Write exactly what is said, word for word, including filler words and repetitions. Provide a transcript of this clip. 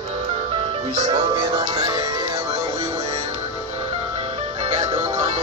We smoking on the air where we went. I got them commas.